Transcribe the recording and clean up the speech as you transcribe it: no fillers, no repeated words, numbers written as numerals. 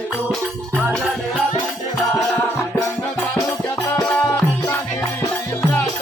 माझा गेला 312. तालुक्यात, रत्नागिरी जिल्ह्यात.